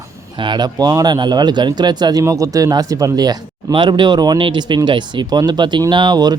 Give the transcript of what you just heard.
அட போங்கடா, நல்ல வேலை கன் கிரேட்ஸ் அதிகமாக கொடுத்து நாஸ்தி பண்ணலையே. மறுபடியும் ஒரு 180 ஸ்பின் கைஸ். இப்போ வந்து பார்த்தீங்கன்னா ஒரு